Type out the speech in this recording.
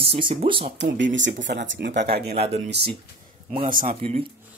Mesye, boul sa ap tonbe, mesye, pou fanatik mwen pa ka gen ladann, mesye. Mwen ranse anpil, wi.